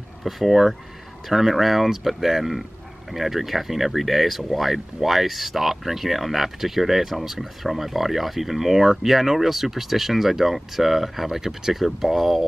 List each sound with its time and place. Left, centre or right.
0.2 s speech: centre